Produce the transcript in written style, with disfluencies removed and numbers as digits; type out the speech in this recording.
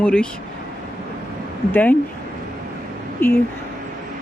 Похмурий день і.